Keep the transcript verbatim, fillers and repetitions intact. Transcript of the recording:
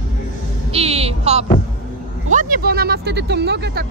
I hop. Ładnie, bo ona ma wtedy tą nogę tak.